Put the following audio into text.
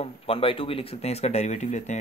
1/2 भी लिख सकते हैं, इसका डेरिवेटिव लेते हैं।